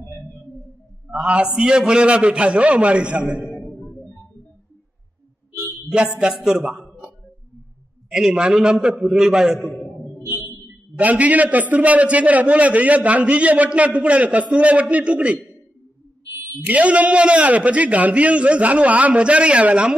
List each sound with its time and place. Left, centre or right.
1.1 s a man's voice: centre
5.9 s a man's voice: centre
8.1 s a man's voice: centre
11.0 s a man's voice: right
16.6 s a man's voice: right